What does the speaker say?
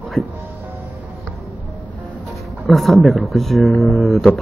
はい。まあ、360度。